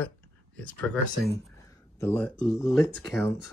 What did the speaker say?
It's progressing the lit count.